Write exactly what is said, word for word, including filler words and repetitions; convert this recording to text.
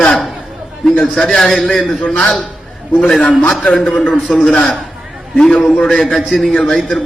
நீங்கள் சரியாக இல்லை என்று சொன்னால் உங்களை நான் மாற்ற வேண்டும் என்று சொல்கிறார். நீங்கள் உங்களுடைய கட்சி நீங்கள் வைத்திருப்ப.